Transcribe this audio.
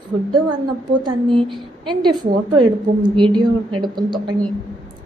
Food വന്നപ്പോൾ തന്നെ എന്റെ ഫോട്ടോ എടുപ്പും വീഡിയോ എടുപ്പും തുടങ്ങി.